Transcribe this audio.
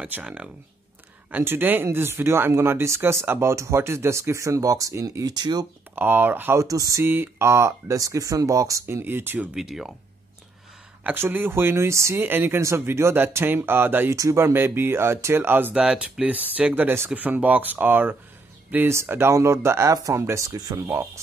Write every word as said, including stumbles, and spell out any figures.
My channel. And today in this video I'm gonna discuss about what is description box in YouTube or how to see a description box in YouTube video. Actually, when we see any kinds of video, that time uh, the YouTuber may be uh, tell us that please check the description box or please download the app from description box.